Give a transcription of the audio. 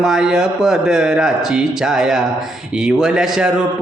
माय पदराची छाया, इवल्याशा रूप.